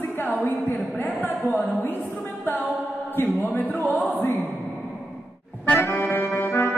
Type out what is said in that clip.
Musical interpreta agora o instrumental Quilômetro 11.